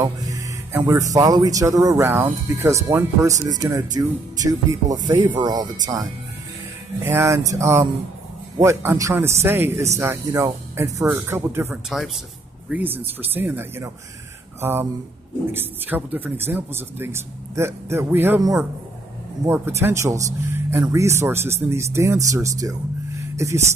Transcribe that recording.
And we follow each other around because one person is going to do two people a favor all the time. And what I'm trying to say is that, and for a couple different types of reasons for saying that, a couple different examples of things that we have more potentials and resources than these dancers do. If you